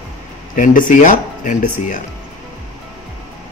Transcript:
2 CR 2 CR.